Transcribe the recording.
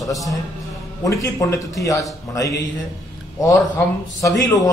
सदस्य हैं, उनकी पुण्यतिथि आज मनाई गई है और हम सभी लोगों।